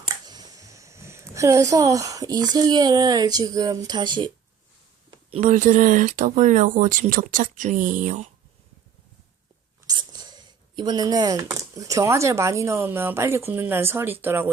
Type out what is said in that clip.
그래서 이 세 개를 지금 다시 몰드를 떠보려고 지금 접착 중이에요. 이번에는 경화제를 많이 넣으면 빨리 굳는다는 설이 있더라고요.